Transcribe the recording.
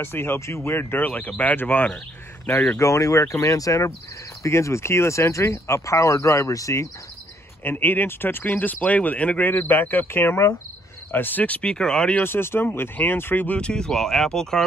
Helps you wear dirt like a badge of honor. Now your Go Anywhere Command Center begins with keyless entry, a power driver's seat, an 8-inch touchscreen display with integrated backup camera, a 6-speaker audio system with hands-free Bluetooth while Apple CarPlay.